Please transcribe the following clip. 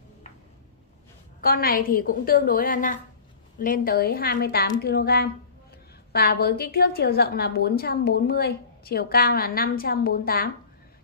Con này thì cũng tương đối là nặng, lên tới 28 kg. Và với kích thước chiều rộng là 440, chiều cao là 548.